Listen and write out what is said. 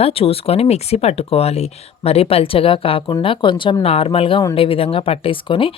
చూసుకొని మిక్సీ పట్టుకోవాలి. మరీ పల్చగా కాకుండా కొంచెం నార్మల్గా ఉండే విధంగా పట్టేసుకొని.